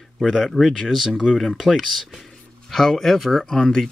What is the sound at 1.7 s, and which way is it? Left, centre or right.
Speech, centre.